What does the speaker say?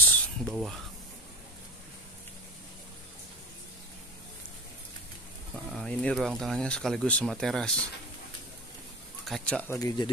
Bawah. Nah, ini ruang tengahnya sekaligus sama teras. Kaca lagi, jadi.